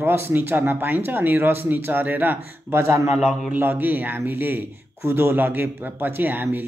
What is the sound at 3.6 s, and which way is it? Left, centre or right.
A man's voice, right.